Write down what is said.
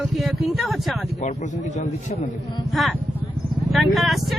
কিনতে হচ্ছে আমাদেরকে। কর্পোরেশন কি জল দিচ্ছে আপনাদের? হ্যাঁ, ট্যাঙ্কার আসছে।